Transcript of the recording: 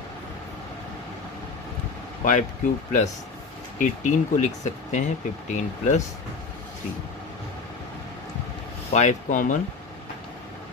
5 cube plus 18 को लिख सकते हैं 15 plus 3, 5 common.